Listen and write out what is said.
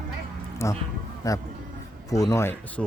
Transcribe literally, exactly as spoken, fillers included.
เอานะครับ ผู้น้อยสู้